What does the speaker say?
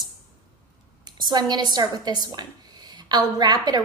So I'm gonna start with this one. I'll wrap it